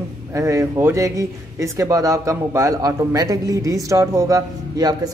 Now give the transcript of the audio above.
हो जाएगी। इसके बाद आपका mobile automatically restart होगा। ये आपके।